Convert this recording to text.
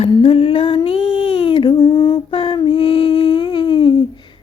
కన్నుల్లో నీ రూపమే.